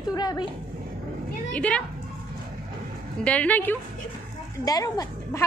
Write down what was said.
क्यों रहा है भाई? इधर आ, डरना क्यों? डरो मत।